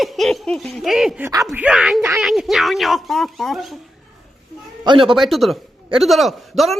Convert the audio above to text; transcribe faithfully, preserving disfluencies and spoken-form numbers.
ওই না বাবা, একটু ধরো, একটু ধরো, ধরো।